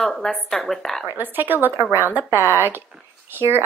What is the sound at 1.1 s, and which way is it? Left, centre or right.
A woman's voice, right.